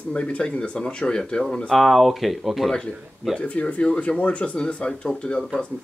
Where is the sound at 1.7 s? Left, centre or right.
Centre.